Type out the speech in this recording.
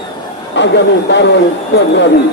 আগামী 12ই ফেব্রুয়ারি।